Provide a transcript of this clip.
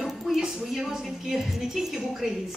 Друкує свої розвідки не тільки в українській.